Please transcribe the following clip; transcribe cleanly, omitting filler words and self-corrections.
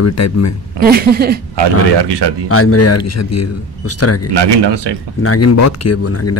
Type में। आज मेरे यार की शादी है। आज मेरे यार की शादी है, उस तरह के। नागिन डांस टाइप का। नागिन बहुत किए वो नागिन।